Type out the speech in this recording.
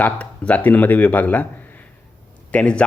7 जातींमध्ये विभागला. त्यांनी.